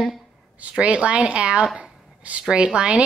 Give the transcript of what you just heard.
Straight line out, straight line